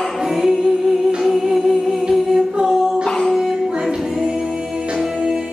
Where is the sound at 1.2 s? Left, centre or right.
Centre.